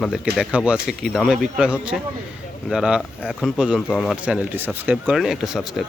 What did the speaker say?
আপনাদেরকে দেখাবো আজকে কি দামে বিক্রয় হচ্ছে। যারা এখন পর্যন্ত আমার চ্যানেলটি সাবস্ক্রাইব করেনি, একটা সাবস্ক্রাইব।